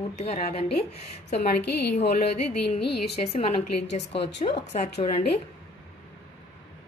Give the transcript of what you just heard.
పూర్తిగా రాదండి. సో మనకి ఈ హోలోది దీన్ని యూజ్ చేసి మనం క్లీన్ చేసుకోవచ్చు. ఒకసారి చూడండి.